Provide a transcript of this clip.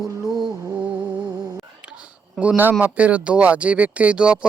গুনাহ মাপের দোয়া। যে ব্যক্তি এই দোয়া।